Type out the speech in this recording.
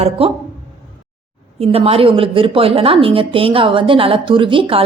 இருக்கும். இந்த மாதிரி உங்களுக்கு விருப்பம் இல்லைன்னா நீங்கள் தேங்காவை வந்து நல்லா துருவி கால்